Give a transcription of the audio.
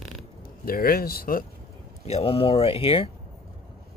There is. Look. You got one more right here.